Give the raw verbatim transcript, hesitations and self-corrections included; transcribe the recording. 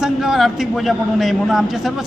संघावर आर्थिक बोजा पडू नये म्हणून आमचे सर्व.